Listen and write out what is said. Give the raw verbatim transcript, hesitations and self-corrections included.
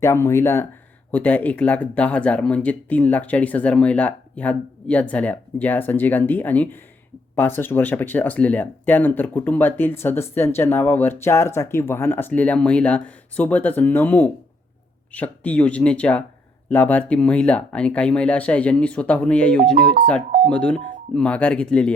त्या महिला होत्या एक लाख दहा हजार, म्हणजे तीन लाख चाळीस हजार महिला ह्या यात झाल्या, ज्या संजय गांधी आणि पासष्ट वर्षापेक्षा असलेल्या. त्यानंतर कुटुंबातील सदस्यांच्या नावावर चार चाकी वाहन असलेल्या महिला, सोबतच नमो शक्ती योजनेच्या लाभार्थी महिला आणि काही महिला अशा आहेत ज्यांनी स्वतःहून या योजनेमधून माघार घेतलेली आहे.